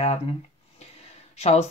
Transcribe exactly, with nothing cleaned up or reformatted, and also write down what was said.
Werden. Schaust.